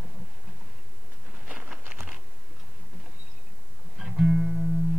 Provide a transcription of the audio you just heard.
(no speech)